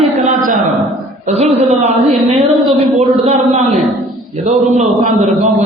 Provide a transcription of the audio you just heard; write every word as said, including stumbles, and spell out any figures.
கலாச்சாரம். ரசூல் ஸல்லல்லாஹு அலைஹி வஸல்லம் எந்நேரம் தொப்பி போட்டுட்டு தான் இருந்தாங்க. ஏதோ ரூம்ல உட்கார்ந்து இருக்கோம்.